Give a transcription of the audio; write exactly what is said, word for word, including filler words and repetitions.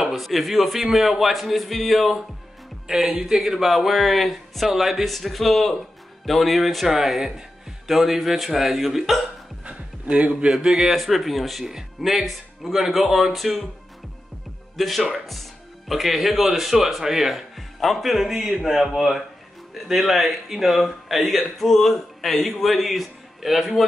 If you're a female watching this video and you're thinking about wearing something like this to the club, don't even try it. Don't even try it. You're gonna be, uh, then you're gonna be a big ass rip in your shit. Next, we're gonna go on to the shorts. Okay, here go the shorts right here. I'm feeling these now, boy. They like, you know, hey, you got the full, hey, you can wear these. And if you want